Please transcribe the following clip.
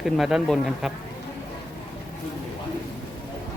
ขึ้นมาด้านบนกันครับ